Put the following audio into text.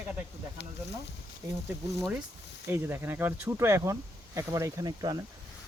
জায়গাটা একটু দেখানোর জন্য। এই হচ্ছে গুলমরিচ, এই যে দেখেন একেবারে ছোটো এখন, একেবারে এখানে একটু আনেন।